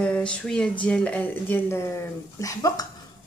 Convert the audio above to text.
شوية ديال الحبق.